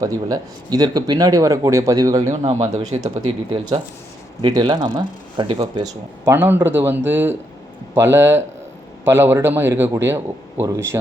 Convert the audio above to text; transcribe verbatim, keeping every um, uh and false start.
பதிவில். இதற்கு பின்னாடி வரக்கூடிய பதிவுகள்லையும் நாம் அந்த விஷயத்தை பற்றி டீட்டெயில்ஸாக டீட்டெயிலாக நாம் கண்டிப்பாக பேசுவோம். பணன்றது வந்து பல பல வருடமாக இருக்கக்கூடிய ஒரு விஷயம்.